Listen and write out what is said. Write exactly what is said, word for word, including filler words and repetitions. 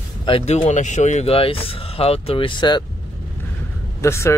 I do want to show you guys how to reset the